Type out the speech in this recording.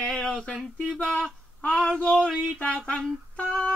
Pero sentiba a Dolita cantar.